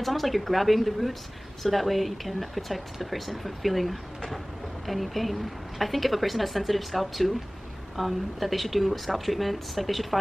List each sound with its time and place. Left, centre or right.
0.0 s speech: centre